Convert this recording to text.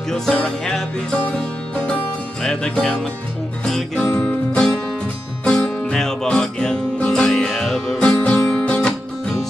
Girls are happy, glad they can come again. Never again will I ever.